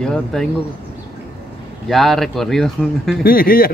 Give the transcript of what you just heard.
Yo tengo ya recorrido.